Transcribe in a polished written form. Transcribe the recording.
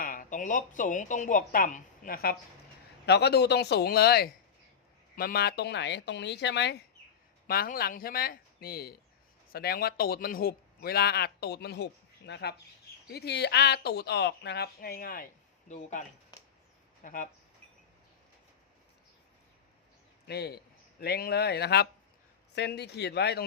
ตรงลบสูงตรงบวกต่ำนะครับ เราก็ดูตรงสูงเลย มันมาตรงไหนตรงนี้ใช่ไหม มาข้างหลังใช่ไหมนี่ แสดงว่าตูดมันหุบ เวลาอัดตูดมันหุบนะครับ วิธีอ้าตูดออกนะครับ ง่ายๆดูกัน นะครับ นี่เล็งเลยนะครับ เส้นที่ขีดไว้ตรง